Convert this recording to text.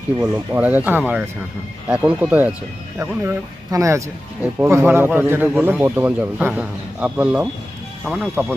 কি বললাম, মারা গেছে? হ্যাঁ, মারা গেছে, হ্যাঁ। এখন কোথায় আছে? এখন এবার থানায় আছে। এরপর ময়নাতদন্তের জন্য বর্ধমান যাবেন, তাই তো? হ্যাঁ। আপনার নাম? আমার নাম তপন।